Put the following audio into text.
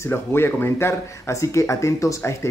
Se los voy a comentar, así que atentos a este